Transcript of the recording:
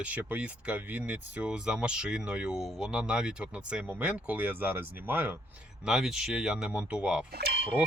Ще поїздка в Вінницю за машиною. Вона навіть от на цей момент, коли я зараз знімаю, навіть ще я не монтував.